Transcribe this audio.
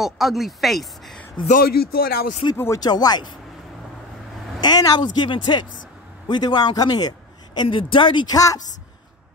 Ugly face. Though you thought I was sleeping with your wife. And I was giving tips. We think why I don't come in here. And the dirty cops.